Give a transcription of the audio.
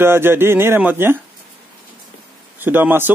Sudah jadi ini remote-nya. Sudah masuk.